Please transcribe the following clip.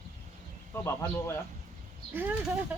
ก็บ่าวพานุไว้เหรอ